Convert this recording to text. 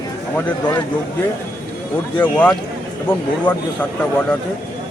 আমাদের দলে যোগ দিয়ে ওর যে ওয়ার্ড এবং বড়ুয়ার যে 7টা ওয়ার্ড আছে।